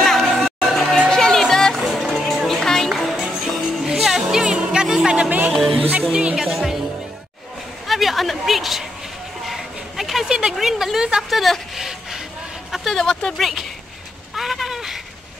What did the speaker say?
Cheerleaders behind. We are still in Gardens by the Bay. I'm still in Gardens by the Bay. We are on the bridge. I can see the green balloons after the water break. Ah.